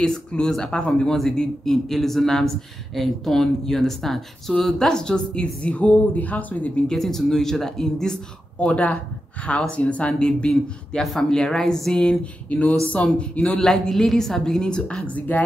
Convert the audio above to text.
Closed, apart from the ones they did in Elozonam's and turn, you understand? So that's just it's the housemates, they've been getting to know each other in this other house, you understand? They are familiarizing, you know, some, you know, like the ladies are beginning to ask the guy.